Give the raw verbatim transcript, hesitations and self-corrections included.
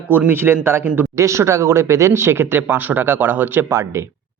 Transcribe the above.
কর্মী ছিলেন, তারা কিন্তু দেড়শো টাকা করে পেতেন, সেক্ষেত্রে পাঁচশো টাকা করা হচ্ছে পার ডে।